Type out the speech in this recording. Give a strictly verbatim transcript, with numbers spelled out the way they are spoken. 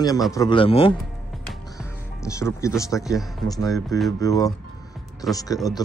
Nie ma problemu. Śrubki też takie można by było troszkę od.